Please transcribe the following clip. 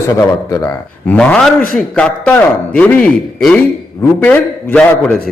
শ্রোতাভক্তরা, মহর্ষি কাত্যায়ন দেবীর এই রূপের পূজা করেছে।